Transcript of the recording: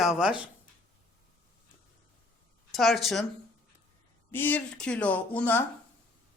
Var. Tarçın. 1 kilo una.